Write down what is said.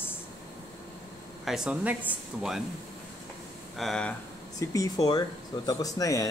Okay, so next one, si P4. So tapos na yan.